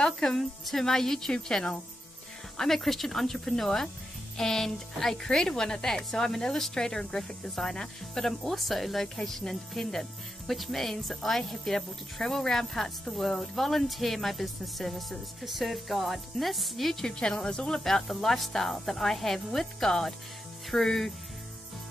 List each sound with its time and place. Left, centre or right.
0.0 s speech: centre
8.2 s speech: centre
17.0 s speech: centre
17.8 s speech: centre